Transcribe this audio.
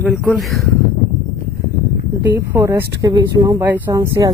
बिल्कुल deep forest के बीच में बाई चांस।